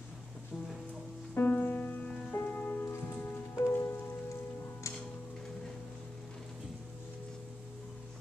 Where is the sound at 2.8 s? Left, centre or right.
Left.